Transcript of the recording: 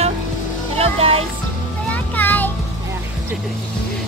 Hello guys. Hello guys. Ayan.